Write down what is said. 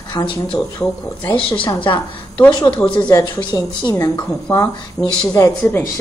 行情走出股灾式上涨，多数投资者出现技能恐慌，迷失在资本市。